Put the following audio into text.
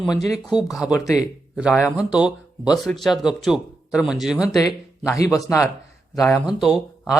मंजिरी खूप घाबरते. राया म्हणतो, बस रिक्षात गपचूप. तर मंजिरी म्हणते, नाही बसणार. राया म्हणतो,